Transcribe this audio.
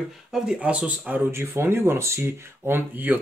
Of the Asus ROG phone you're gonna see on YouTube.